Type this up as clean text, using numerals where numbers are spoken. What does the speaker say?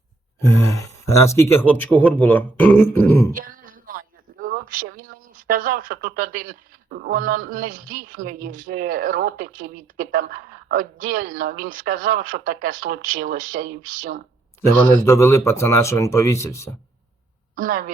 А скільки хлопчику год було? Я не знаю. Взагалі, він мені сказав, що тут один, воно не з їхньої ж роти чи відки там віддільно. Він сказав, що таке случилося, і все. Це вони здовели пацана, що він повісився. Навіть.